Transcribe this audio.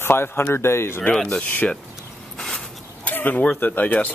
500 days of doing this shit. It's been worth it, I guess.